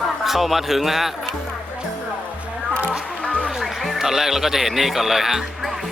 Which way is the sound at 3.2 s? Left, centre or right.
Centre.